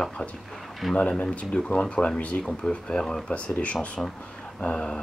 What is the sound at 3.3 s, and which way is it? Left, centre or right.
Speech, left.